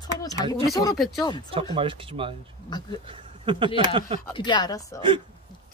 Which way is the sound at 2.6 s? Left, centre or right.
Centre.